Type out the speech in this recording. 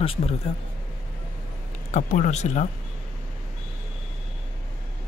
ಬರುತ್ತೆ, cup holders ಇಲ್ಲ.